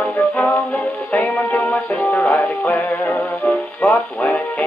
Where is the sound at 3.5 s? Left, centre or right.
Centre.